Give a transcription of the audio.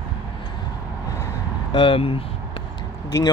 Ging